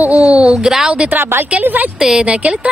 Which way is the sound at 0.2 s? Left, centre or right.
Right.